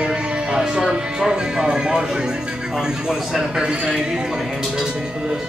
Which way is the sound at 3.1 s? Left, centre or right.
Centre.